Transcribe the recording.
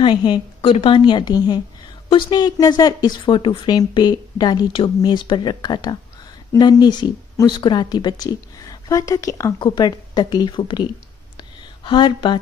हैं, कुर्बानियां दी हैं। उसने एक नज़र इस फोटो फ्रेम पे डाली जो मेज़ पर रखा था। नन्ही सी मुस्कुराती बच्ची। फातह की आंखों पर तकलीफ उभरी। हर बात।